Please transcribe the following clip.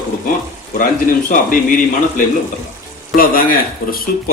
கொடுக்கும். ஒரு 5 நிமிஷம் அப்படியே மீடியமான ஃப்ளேமில் விட்டுறலாம். அவ்வளோதாங்க, ஒரு சூப்பர்.